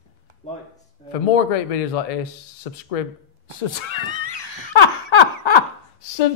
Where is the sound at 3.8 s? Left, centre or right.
Left.